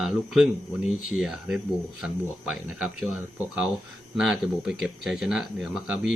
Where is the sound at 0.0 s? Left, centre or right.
Centre.